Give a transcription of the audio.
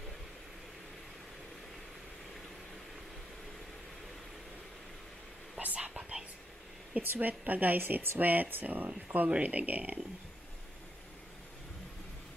Basa pa, guys. It's wet pa, guys. It's wet. So, cover it again.